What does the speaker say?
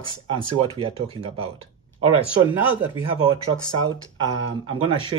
And see what we are talking about. All right, so now that we have our tracks out, I'm gonna show